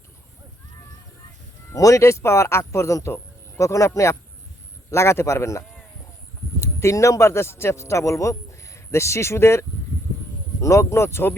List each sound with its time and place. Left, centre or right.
1.7 s a man's voice: left